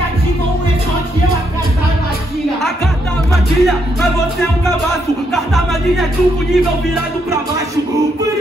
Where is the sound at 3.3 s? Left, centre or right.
Centre.